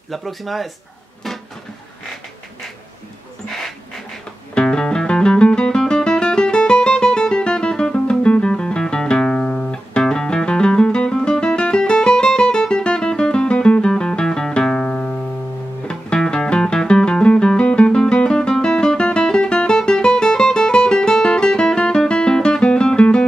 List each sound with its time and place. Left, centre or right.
0.1 s speech: centre
3.4 s dog: centre
4.6 s music: centre